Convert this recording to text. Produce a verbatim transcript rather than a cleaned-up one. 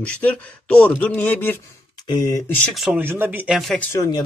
Doğrudur. Niye? Bir e, ışık sonucunda bir enfeksiyon ya